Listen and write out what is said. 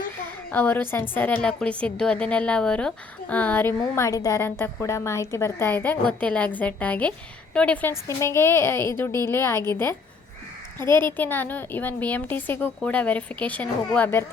ಅವರು ಸೆನ್ಸರ್ ಎಲ್ಲ ಕುಳಿಸಿದ್ದು, ಅದನ್ನೆಲ್ಲ ಅವರು ರಿಮೂವ್ ಮಾಡಿದ್ದಾರೆ ಅಂತ ಕೂಡ ಮಾಹಿತಿ ಬರ್ತಾ ಇದೆ. ಗೊತ್ತಿಲ್ಲ ಎಕ್ಸಾಕ್ಟಾಗಿ. ನೋಡಿ ಫ್ರೆಂಡ್ಸ್, ನಿಮಗೆ ಇದು ಡಿಲೇ ಆಗಿದೆ. ಅದೇ ರೀತಿ ನಾನು ಇವನ್ BMTCಗೂ ಕೂಡ ವೆರಿಫಿಕೇಷನ್ ಹೋಗುವ ಅಭ್ಯರ್ಥಿ.